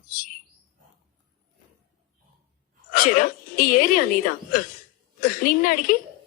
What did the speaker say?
చిరా, ఈ ఏరియా నీదా? నిన్నడిగి.